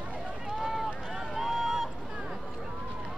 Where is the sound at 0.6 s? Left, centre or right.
Centre.